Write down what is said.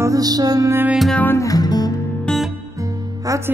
All of a sudden, every now and then, I take.